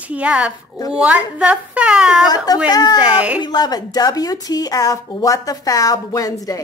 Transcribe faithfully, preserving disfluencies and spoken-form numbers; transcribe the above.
T F, What the Fab What the Wednesday. Fab. We love it. W T F, What the Fab Wednesday.